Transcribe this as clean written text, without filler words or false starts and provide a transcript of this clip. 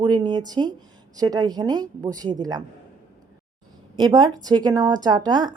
করে নিয়েছি, সেটা এখানে বসিয়ে দিলাম। এবার ছেঁকে নেওয়া চাটা।